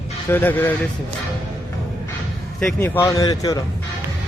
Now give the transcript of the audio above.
Şöyle görebilirsiniz. Tekniği falan öğretiyorum.